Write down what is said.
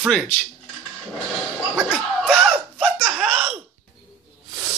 Fridge. What the hell?